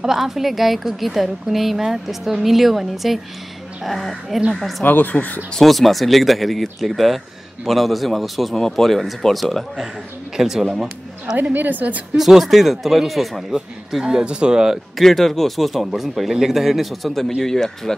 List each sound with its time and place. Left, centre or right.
0.0 s a woman's voice: centre
4.8 s speech: left
5.6 s a woman's voice: centre
11.5 s a woman's voice: right
12.2 s a woman's voice: centre
14.0 s speech: centre
15.0 s a woman's voice: centre